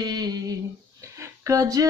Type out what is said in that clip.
कज।